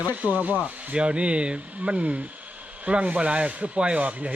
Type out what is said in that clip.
จักตัวครับพ่อ เดี๋ยวนี้มันกลังบ่หลายคือปล่อยออก